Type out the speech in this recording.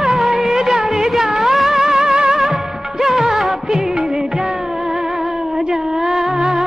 যা রে যা, যা ফিরে যা যা।